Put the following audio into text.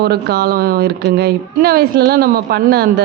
ஒரு காலம் இருக்குங்க. சின்ன வயசுலலாம் நம்ம பண்ண அந்த